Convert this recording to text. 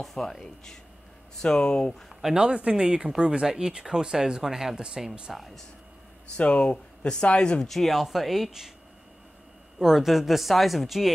Alpha H. So another thing that you can prove is that each coset is going to have the same size. So the size of G alpha H, or the size of GH